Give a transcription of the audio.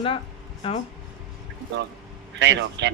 เนาะ เอา ดอก ใส่ดอกจัน